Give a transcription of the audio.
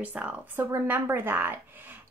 Yourself. So remember that.